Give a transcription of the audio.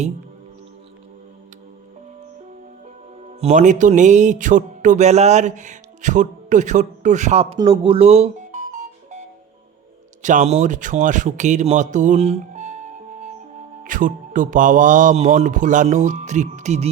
মনে তো নেই ছোট্টবেলার ছোট্ট ছোট্ট স্বপ্নগুলো, চামর ছোঁয়া সুখের মতন ছোট্ট পাওয়া মন ভোলানো তৃপ্তি।